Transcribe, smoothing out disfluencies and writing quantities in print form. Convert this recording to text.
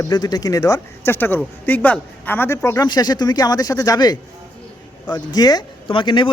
দুইটা কিনে দেওয়ার চেষ্টা করব। তো ইকবাল, আমাদের প্রোগ্রাম শেষে তুমি কি আমাদের সাথে যাবে? গিয়ে তোমাকে নেব।